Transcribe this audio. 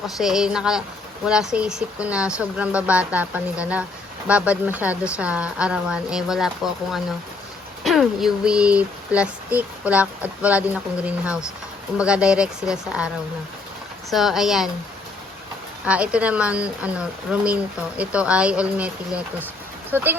Kasi eh, wala sa isip ko na sobrang babata pa nila na babad masyado sa arawan. Eh, wala po akong ano, UV plastic. Wala, at wala din akong greenhouse. Kumbaga, direct sila sa araw na. So, ayan. Ito naman, ano, romaine to. Ito ay Olmetie lettuce. So, tingnan